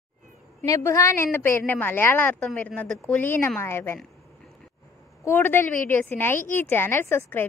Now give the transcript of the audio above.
നബ്ഹാൻ എന്ന പേരിന്റെ മലയാള അർത്ഥം വരുന്നത് കുലീനമായവൻ. കൂടുതൽ വീഡിയോസിനായി ഈ ചാനൽ സബ്സ്ക്രൈബ്.